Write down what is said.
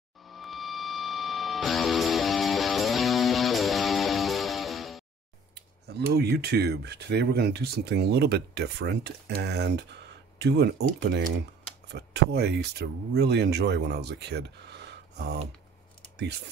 Hello YouTube. Today we're going to do something a little bit different and do an opening of a toy I used to really enjoy when I was a kid. These